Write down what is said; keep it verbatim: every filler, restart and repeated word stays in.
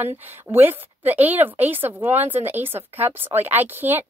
With the Eight of Ace of Wands and the Ace of Cups, like, I can't